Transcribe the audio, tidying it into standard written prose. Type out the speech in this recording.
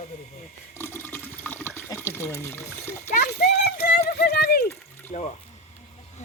একটা তো হয়নি। অ্যাক্সিডেন্ট হয়ে গেছে গাড়ি।